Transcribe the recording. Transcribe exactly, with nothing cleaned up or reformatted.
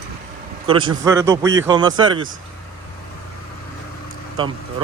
Коротше, Фередо поїхав на сервіс. Там.